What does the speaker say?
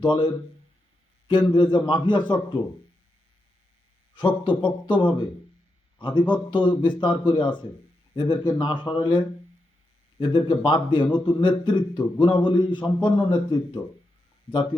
দলের কেন্দ্রে যে মাফিয়া চক্র শক্তপোক্তভাবে আধিপত্য বিস্তার করে আছে, এদেরকে না সরালে, এদেরকে বাদ দিয়ে নতুন নেতৃত্ব, গুণাবলী সম্পন্ন নেতৃত্ব জাতীয়।